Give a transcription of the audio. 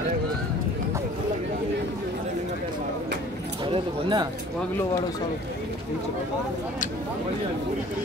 अरे तो ना अगलो वालो सालो।